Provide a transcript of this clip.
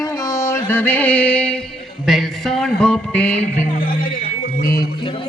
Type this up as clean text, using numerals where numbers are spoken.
All the way. Bells on bobtail ring, making.